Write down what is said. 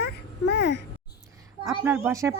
মা। আপনার বাসায়।